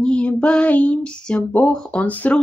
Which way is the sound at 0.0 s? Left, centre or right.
Left.